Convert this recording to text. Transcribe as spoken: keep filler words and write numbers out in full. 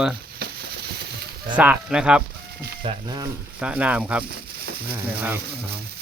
สระนะครับ สระน้ สระน้ำครับ ำ นะครับ เอา